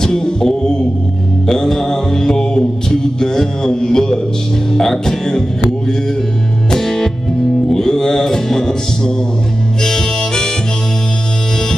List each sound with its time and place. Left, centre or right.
0.0 s music: centre
1.5 s mantra: centre
4.7 s music: centre
6.7 s music: centre